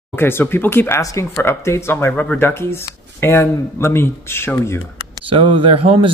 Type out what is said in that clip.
Okay, so people keep asking for updates on my rubber duckies, and let me show you. So their home is